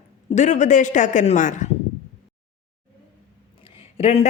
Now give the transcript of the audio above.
ദുരുപദേഷ്ടാക്കന്മാർ.